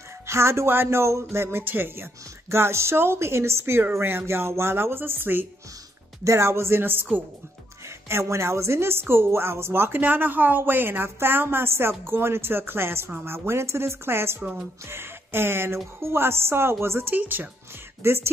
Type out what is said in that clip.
How do I know? Let me tell you. God showed me in the spirit realm, y'all, while I was asleep, that I was in a school. And when I was in the school, I was walking down the hallway and I found myself going into a classroom. I went into this classroom and who I saw was a teacher. This